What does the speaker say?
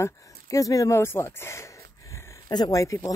Gives me the most looks. Is it white people?